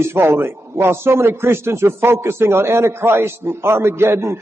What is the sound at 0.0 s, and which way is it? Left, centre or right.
A man's voice, right.